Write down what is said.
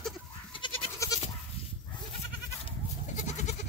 (no speech)